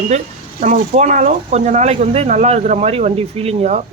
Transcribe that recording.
வந்து நமக்கு போனாலும் கொஞ்சம் நாளைக்கு வந்து நல்லா இருக்கிற மாதிரி வண்டி ஃபீலிங்காக.